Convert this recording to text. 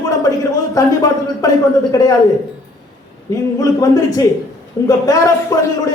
படிக்கிற போது தண்ணி பாட்டில் விற்பனைக்கு வந்தது கிடையாது. உங்களுக்கு வந்துருச்சு. உங்க பேர குழந்தைகளுடைய.